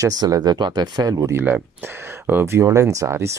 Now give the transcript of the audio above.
Excesele de toate felurile, violența,